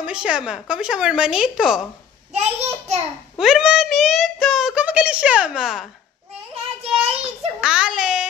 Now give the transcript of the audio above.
Como chama? Como chama o irmanito? O irmanito! Como que ele chama? Ale!